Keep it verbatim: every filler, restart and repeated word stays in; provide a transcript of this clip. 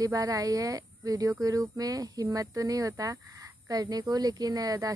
बार आई है वीडियो के रूप में, हिम्मत तो नहीं होता करने को, लेकिन।